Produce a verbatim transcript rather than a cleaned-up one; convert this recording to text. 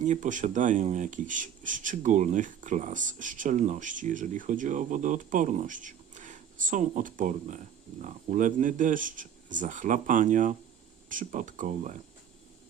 Nie posiadają jakichś szczególnych klas szczelności, jeżeli chodzi o wodoodporność. Są odporne na ulewny deszcz, zachlapania przypadkowe.